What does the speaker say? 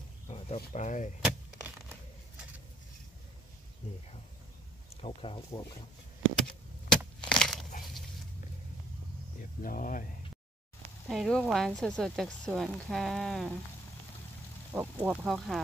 ห่อต่อไป นี่ครับ ขาวๆ อวบครับ เรียบร้อย ไผ่ลวกหวานสดๆ จากสวนค่ะ อวบๆ ขาวๆ